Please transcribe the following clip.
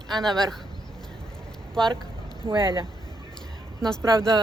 А наверх. Парк Гуеля. У нас, правда,